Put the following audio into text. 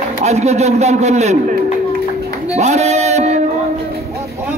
আজকে যোগদান করলেন। ভারত।